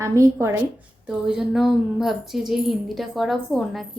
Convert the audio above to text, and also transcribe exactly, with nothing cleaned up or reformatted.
আমিই করাই। তো ওই জন্য ভাবছি যে হিন্দিটা করাবো নাকি।